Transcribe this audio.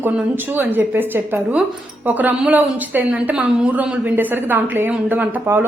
కొన్ని ఉంచు అని చెప్పేసి చెప్పారు. ఒక రమ్ములో ఉంచితే ఏంటంటే మనం 3 రమ్ములు పిండేసరికి దాంట్లో ఏం ఉండవంట పాలు.